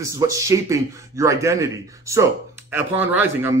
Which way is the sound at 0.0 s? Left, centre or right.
Centre.